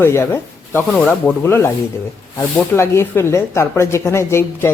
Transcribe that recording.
হয়ে যাবে তখন ওরা বোর্ডগুলো লাগিয়ে দেবে। আর বোর্ড লাগিয়ে ফেললে তারপরে যেখানে যেই